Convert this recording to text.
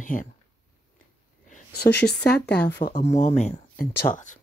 him. So she sat down for a moment and thought.